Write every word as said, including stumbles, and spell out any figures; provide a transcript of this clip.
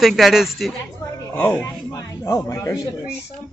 Think that is, Steve? Oh, oh my gosh.